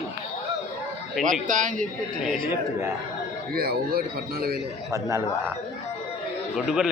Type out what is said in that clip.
పెండి. వస్తా అని చెప్పి. ఎన్ని చెప్తున్నా? ఇవి ఒకటి 14,000. 14. గొడ్డు గొర్రెలు.